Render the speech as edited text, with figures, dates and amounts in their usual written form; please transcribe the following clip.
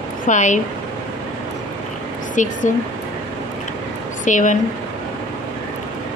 5 6 7।